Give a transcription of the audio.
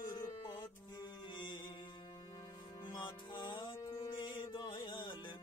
পথে মাথা কুড়ে দয়াল।